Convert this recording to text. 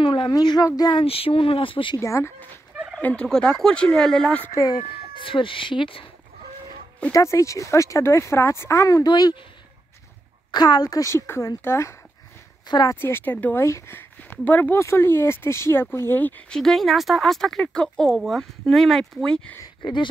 Unul la mijloc de an și unul la sfârșit de an. Pentru că dacă curcile le las pe sfârșit. Uitați aici, ăștia doi frați, amândoi calcă și cântă. Frații ăștia doi. Bărbosul este și el cu ei. Și găina asta cred că ouă, nu-i mai pui, că deja.